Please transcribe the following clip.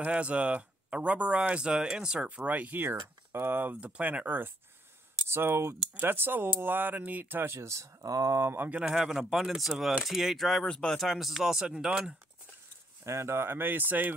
It has a rubberized insert for right here of the planet Earth. So that's a lot of neat touches. I'm going to have an abundance of T8 drivers by the time this is all said and done. And I may save